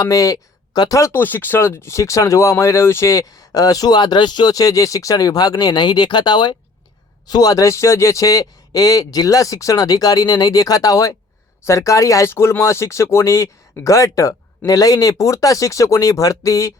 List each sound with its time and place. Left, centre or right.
0.0 s speech: left
1.1 s speech: left
7.3 s speech: left